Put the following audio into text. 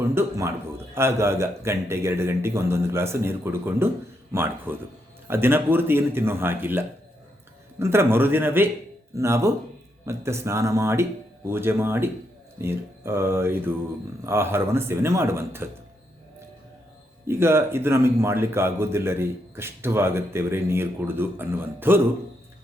ಮಾಡ್ಬೋದು. ಆಗಾಗ ಗಂಟೆಗೆ 2 ಗಂಟೆಗೆ ಒಂದೊಂದು ಗ್ಲಾಸು ನೀರು ಕುಡ್ಕೊಂಡು ಮಾಡ್ಬೋದು. ಆ ದಿನಪೂರ್ತಿ ಏನು ತಿನ್ನೋ ಹಾಗಿಲ್ಲ. ನಂತರ ಮರುದಿನವೇ ನಾವು ಮತ್ತೆ ಸ್ನಾನ ಮಾಡಿ, ಪೂಜೆ ಮಾಡಿ, ನೀರು ಇದು ಆಹಾರವನ್ನು ಸೇವನೆ ಮಾಡುವಂಥದ್ದು. ಈಗ ಇದು ನಮಗೆ ಮಾಡಲಿಕ್ಕೆ ಆಗೋದಿಲ್ಲ ರೀ, ಕಷ್ಟವಾಗುತ್ತೆ ಬರೀ ನೀರು ಕುಡಿದು ಅನ್ನುವಂಥವ್ರು.